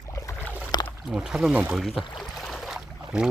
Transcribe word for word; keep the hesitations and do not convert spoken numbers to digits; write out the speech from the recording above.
어, 차들만 보여주자.